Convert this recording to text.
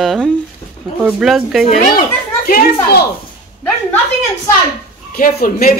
For vlog kaya. Careful! There's nothing inside. Careful, maybe.